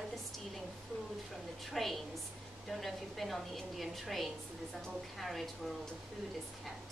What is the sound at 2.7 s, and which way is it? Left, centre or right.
Speech, centre.